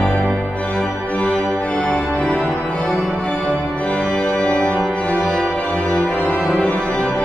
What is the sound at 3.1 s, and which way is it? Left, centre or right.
Music, left.